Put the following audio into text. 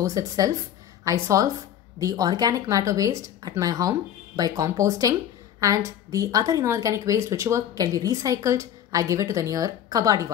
Itself, I solve the organic matter waste at my home by composting, and the other inorganic waste whichever can be recycled, I give it to the near Kabadi.